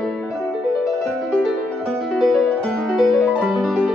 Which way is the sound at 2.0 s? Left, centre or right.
Centre.